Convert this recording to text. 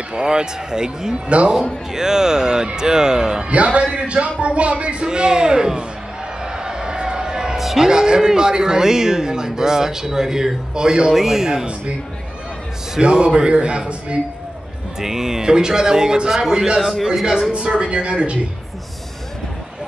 Bartegi? No? Yeah, duh. Y'all ready to jump or what? Make some noise. I got everybody right here in like this section right here. Oh, y'all are like half asleep. Y'all over here half asleep. Damn. Can we try that one more time? Or you guys conserving your energy?